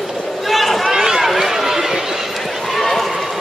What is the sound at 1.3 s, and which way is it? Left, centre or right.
Chatter, centre.